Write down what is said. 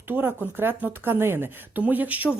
Конкретно тканини. Тому якщо